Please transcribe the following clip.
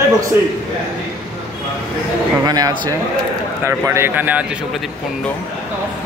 ওখানে আছে, তারপরে এখানে আছে সুপ্রদীপ কুণ্ডু।